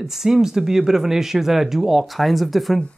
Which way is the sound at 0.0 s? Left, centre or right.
Centre.